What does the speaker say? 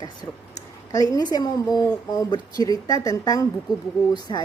Kasruk. Kali ini saya mau bercerita tentang buku-buku saya.